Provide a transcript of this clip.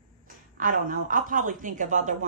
I don't know. I'll probably think of other ones.